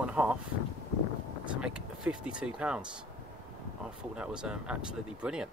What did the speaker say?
And a half to make £52. I thought that was absolutely brilliant.